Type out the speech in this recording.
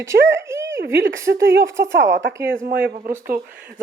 I wilk syty i owca cała. Takie jest moje po prostu.